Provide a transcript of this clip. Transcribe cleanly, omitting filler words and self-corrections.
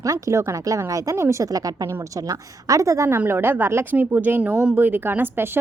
Kilo கணக்கில் வெங்காயத்தை நிமிஷத்தில் கட் பண்ணி முடிச்சிடலாம். அடுத்ததான் நம்மளோட வரலட்சுமி பூஜை, நோன்பு, இதுக்கான ஸ்பெஷல்.